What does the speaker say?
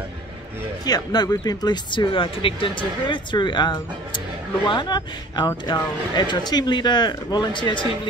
Yeah, no, we've been blessed to connect into her through Luana, our ADRA team leader, volunteer team.